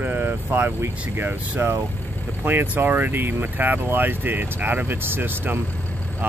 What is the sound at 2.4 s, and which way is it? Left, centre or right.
Speech, right.